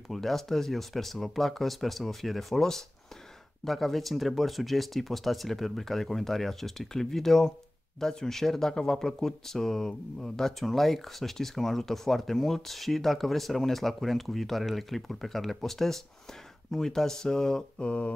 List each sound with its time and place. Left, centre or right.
0.1 s speech: centre
17.8 s mantra: left